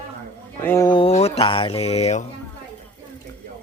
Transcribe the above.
โอ้ ตายแล้ว